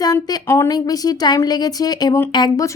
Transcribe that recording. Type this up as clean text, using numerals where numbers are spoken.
আনতে অনেক বেশি টাইম লেগেছে এবং এক বছর।